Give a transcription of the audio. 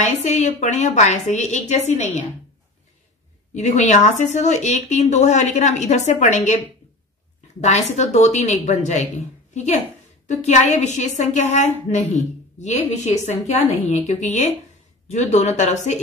दाएं से ये पढ़े या बाएं से, ये एक जैसी नहीं है। ये देखो यहां से तो 1 3 2 है, लेकिन हम इधर से पढ़ेंगे दाएं से तो 2 3 1 बन जाएगी। ठीक है, तो क्या ये विशेष संख्या है? नहीं, ये विशेष संख्या नहीं है, क्योंकि ये जो दोनों तरफ से।